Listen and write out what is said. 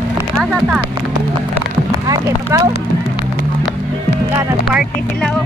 Asa ta? Okay, babaw. Wala, nag-party sila oh.